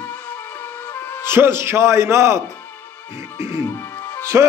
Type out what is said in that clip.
Söz kainat.